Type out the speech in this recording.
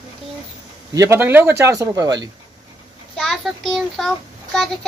ये पतंग लोगे 400 रुपए वाली? 400 300 का।